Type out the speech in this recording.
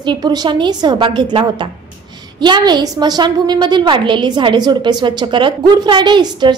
स्त्री पुरुषांनीही सहभाग घेतला होता. यावेळी स्मशानभूमीमधील वाढलेली झाडे झुडपे स्वच्छ करत गुड फ्रायडे, ईस्टर.